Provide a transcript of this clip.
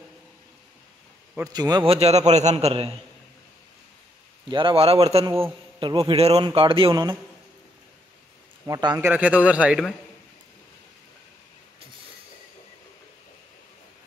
और चूहे बहुत ज़्यादा परेशान कर रहे हैं। 11-12 बर्तन वो turbo feeder on काट दिए उन्होंने, वहाँ टांग के रखे थे उधर साइड में।